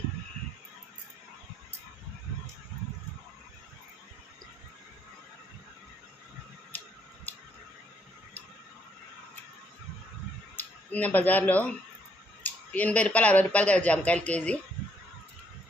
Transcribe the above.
నిన్న బజార్లో 80 రూపాయలు 60 రూపాయలు కదా జామకాయలు కేజీ.